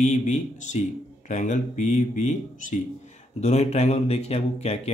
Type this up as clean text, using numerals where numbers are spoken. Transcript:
PBC, triangle PBC। दोनों ही triangle में देखिए आपको क्या क्या।